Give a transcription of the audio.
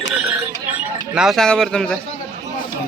नाव सांगा बरं तुमचं.